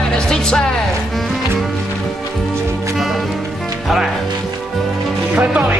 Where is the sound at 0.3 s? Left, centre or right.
Centre.